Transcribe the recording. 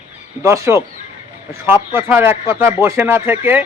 দর্শক, সব কথার এক কথা, বসে না থেকে।